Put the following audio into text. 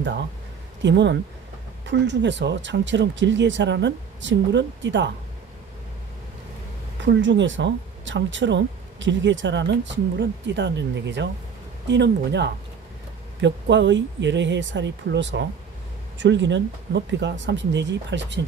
띠모는 풀 중에서 창처럼 길게 자라는 식물은 띠다. 풀 중에서 창처럼 길게 자라는 식물은 띠다는 얘기죠. 띠는 뭐냐? 벽과의 여러 해살이 풀로서 줄기는 높이가 30 내지 80cm.